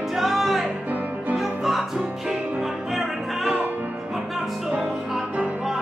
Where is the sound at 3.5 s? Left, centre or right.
Right.